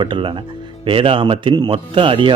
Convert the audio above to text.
வேதாகமத்தின் மொத்த.